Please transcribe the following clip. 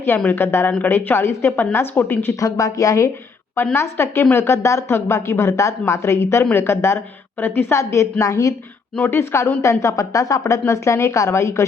या मिळकतदारांकडे 40 ते 50 कोटींची थकबाकी आहे. 50% मिळकतदार थकबाकी भरतात, मात्र इतर मिळकतदार प्रतिसाद देत नाहीत. नोटीस काढून त्यांचा पत्ता सापडत नसल्याने कारवाई कशी?